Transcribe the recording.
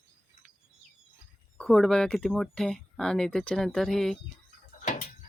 खोड बघा किती मोठे आहे. आणि त्याच्यानंतर हे.